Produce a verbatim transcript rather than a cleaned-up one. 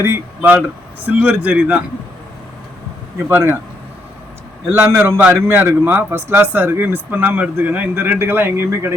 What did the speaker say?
Zari border, silver zari தான். இங்கே பாருங்க, எல்லாமே ரொம்ப அருமையாக இருக்குமா. ஃபர்ஸ்ட் கிளாஸாக இருக்குது. மிஸ் பண்ணாமல் எடுத்துக்கோங்க. இந்த ரேட்டுக்கெல்லாம் எங்கேயுமே கிடையாது.